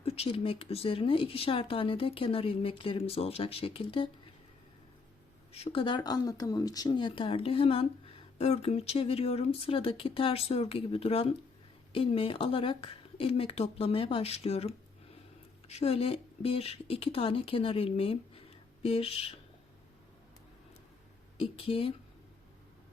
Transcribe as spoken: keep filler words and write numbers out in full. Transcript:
üç ilmek üzerine ikişer tane de kenar ilmeklerimiz olacak şekilde. Şu kadar anlatımım için yeterli. Hemen örgümü çeviriyorum. Sıradaki ters örgü gibi duran ilmeği alarak ilmek toplamaya başlıyorum. Şöyle bir iki tane kenar ilmeğim, bir, iki.